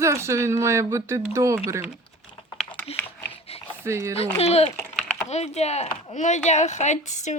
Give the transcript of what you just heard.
Сказав, що він має бути добрим. Цей робот. Ну, я хочу.